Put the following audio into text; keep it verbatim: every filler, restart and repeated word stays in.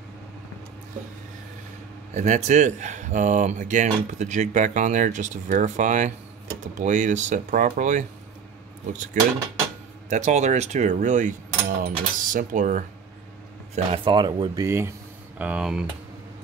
And that's it. Um, again, we put the jig back on there just to verify that the blade is set properly. Looks good. That's all there is to it. Really, um, it's simpler than I thought it would be. Um,